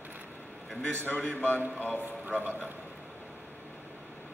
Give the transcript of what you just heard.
In this holy month of Ramadan.